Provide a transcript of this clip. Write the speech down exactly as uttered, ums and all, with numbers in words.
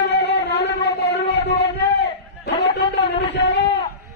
వేల నాలుగు వందల అడుగుల దూరాన్ని పదకొండు నిమిషాల.